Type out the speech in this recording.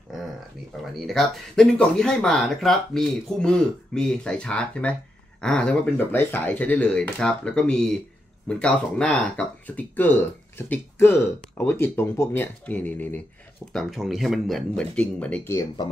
นี่ประมาณนี้นะครับในหนึ่งกล่องที่ให้มานะครับ มีคู่มือมีสายชาร์จใช่ไหมแสดงว่าเป็นแบบไร้สายใช้ได้เลยนะครับ แล้วก็มีเหมือนกาวสองหน้ากับสติกเกอร์เอาไว้ติดตรงพวกเนี้ยนี่นี่นี่นี่พวกตามช่องนี้ให้มันเหมือนจริงเหมือนในเกมประมาณ